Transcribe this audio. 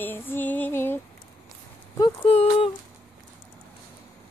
Coucou.